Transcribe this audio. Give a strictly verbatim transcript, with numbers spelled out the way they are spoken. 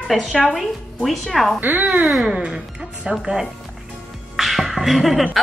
Breakfast, shall we? We shall. Mmm, that's so good.